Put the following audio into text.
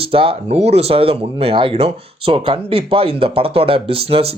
100% உண்மை ஆகிடும். ஸோ கண்டிப்பாக இந்த படத்தோட பிஸ்னஸ்.